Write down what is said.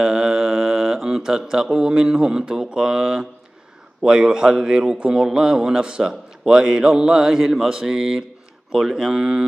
أن تتقوا منهم تقاه ويحذركم الله نفسه وإلى الله المصير. قل إن.